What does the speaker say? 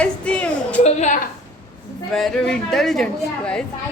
Very intelligent guys.